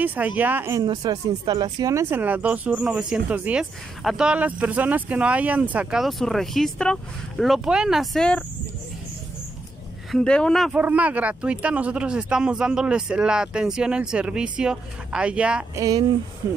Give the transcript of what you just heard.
Allá en nuestras instalaciones en la 2 Sur 910. A todas las personas que no hayan sacado su registro, lo pueden hacer de una forma gratuita. Nosotros estamos dándoles la atención, el servicio allá en